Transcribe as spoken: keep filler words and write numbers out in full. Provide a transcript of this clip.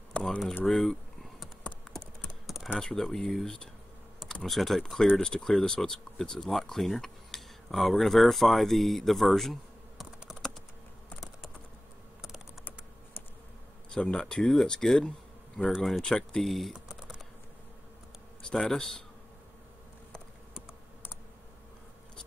Login as root, password that we used. I'm just gonna type clear just to clear this so it's, it's a lot cleaner. Uh, we're gonna verify the, the version, seven point two, that's good. We're going to check the status. It's